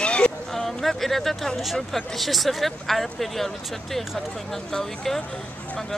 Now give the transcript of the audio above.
მე პირადად აღნიშნული ფაქტის შესახებ არაფერი არ ვიცოდი, ეხლა თქვენგან გავიგე, მაგრამ.